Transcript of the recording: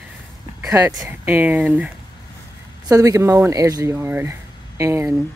cut and so that we can mow and edge the yard and